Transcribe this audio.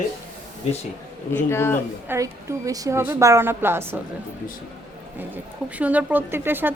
বেশি ওজন বললাম না। এটা আর একটু বেশি হবে, 12 আনা প্লাস হবে। একটু বেশি। এই যে খুব সুন্দর, প্রত্যেকটার সাথে।